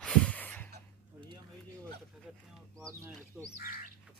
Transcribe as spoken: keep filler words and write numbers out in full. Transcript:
और ये हम एक जगह पर इकट्ठा करते हैं और बाद में इसको।